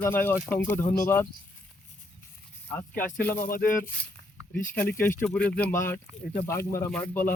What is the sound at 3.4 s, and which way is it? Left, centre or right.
Speech, left.